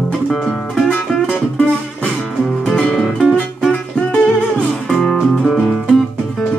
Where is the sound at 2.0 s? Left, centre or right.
Centre.